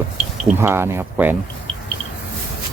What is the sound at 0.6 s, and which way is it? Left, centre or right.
Speech, centre.